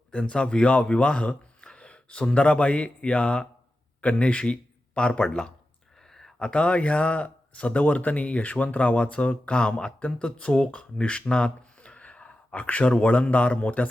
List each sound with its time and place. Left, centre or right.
0.1 s speech: centre
6.1 s a sound: centre
6.5 s speech: left